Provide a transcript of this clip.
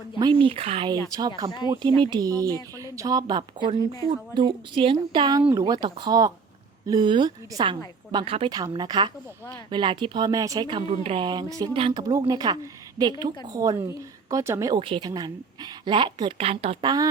ไม่มีใครชอบคำพูดที่ไม่ดี ชอบแบบคนพูดดุเสียงดังหรือว่าตะคอก หรือสั่งบังคับให้ทำนะคะ เวลาที่พ่อแม่ใช้คำรุนแรงเสียงดังกับลูกเนี่ยค่ะ เด็กทุกคนก็จะไม่โอเคทั้งนั้น และเกิดการต่อต้าน